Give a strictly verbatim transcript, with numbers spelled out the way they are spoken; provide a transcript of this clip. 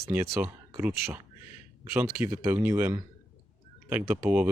Nieco krótsza. Grządki wypełniłem tak do połowy.